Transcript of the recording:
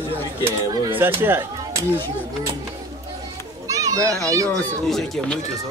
Sashe. Ishe ke mulki.